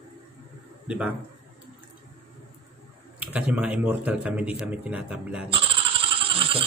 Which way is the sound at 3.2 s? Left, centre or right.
Centre.